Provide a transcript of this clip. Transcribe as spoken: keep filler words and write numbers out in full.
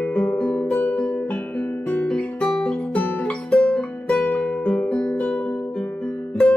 (no speech)